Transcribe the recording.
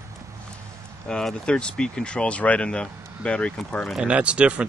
The third speed control is right in the battery compartment. And that's different.